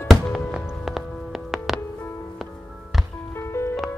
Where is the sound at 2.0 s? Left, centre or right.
Left.